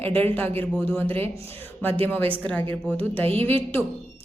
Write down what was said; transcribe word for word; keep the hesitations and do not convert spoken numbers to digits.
Adult ಆಗಿರ್ಬೋದು, ಅಂದರೆ ಮಧ್ಯಮ ವಯಸ್ಕರಾಗಿರ್ಬೋದು, ದಯವಿಟ್ಟು.